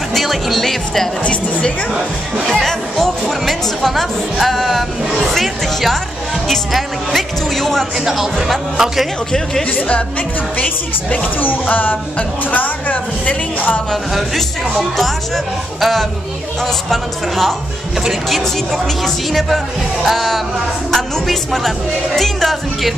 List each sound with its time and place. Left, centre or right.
0.1 s speech: centre
1.2 s speech: left
2.5 s speech: centre
9.3 s speech: centre
9.7 s a woman's voice: left
15.0 s speech: centre